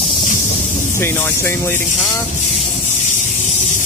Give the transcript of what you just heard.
T19 leading half.